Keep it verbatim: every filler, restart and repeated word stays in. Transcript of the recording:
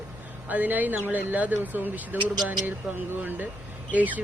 അതിനായി നമ്മൾ എല്ലാ ദിവസവും വിശുദ്ധ കുർബാനയിൽ പങ്കുകൊണ്ട് യേശു.